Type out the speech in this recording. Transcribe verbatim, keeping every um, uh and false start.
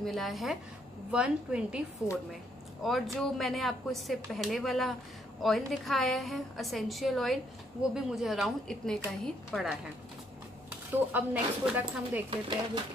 मिला है one twenty four में। और जो मैंने आपको इससे पहले वाला ऑयल दिखाया है असेंशियल ऑयल, वो भी मुझे अराउंड इतने का ही पड़ा है। तो अब नेक्स्ट प्रोडक्ट हम देख लेते हैं वो।